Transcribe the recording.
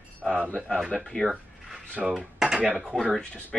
lip here. So we have a 1/4 inch to spare.